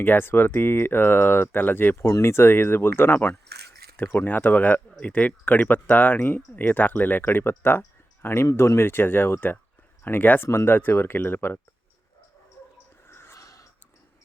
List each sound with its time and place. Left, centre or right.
0.0 s speech: left
13.1 s snort: left
13.4 s a sound: left